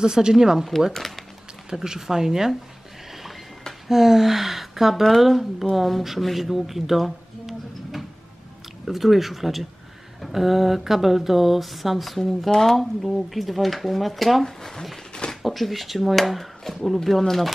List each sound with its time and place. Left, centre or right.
0.0 s speech: right
0.9 s speech: centre
1.8 s speech: centre
3.8 s speech: centre
12.4 s speech: centre
13.0 s speech: centre
14.4 s speech: centre
15.4 s speech: centre